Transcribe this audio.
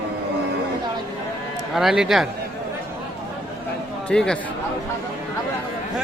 2.5 litre. ঠিক আছে।